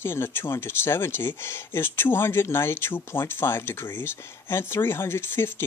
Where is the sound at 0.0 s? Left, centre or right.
Left.